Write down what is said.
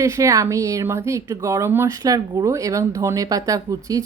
শেষে আমি এর মধ্যে একটু গরম মশলার গুঁড়ো এবং ধনে পাতা কুচি।